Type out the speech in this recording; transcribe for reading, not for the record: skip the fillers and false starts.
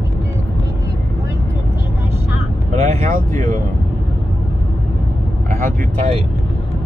But I held you. I held you tight.